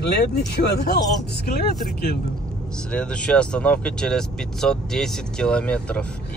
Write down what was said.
Xlebnikovadan 600 kilometr keldim. Следующая остановка через 510 километров.